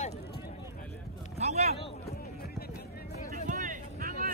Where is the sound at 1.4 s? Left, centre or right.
Right.